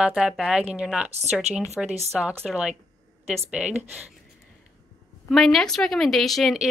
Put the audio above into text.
Out that bag and you're not searching for these socks that are like this big. My next recommendation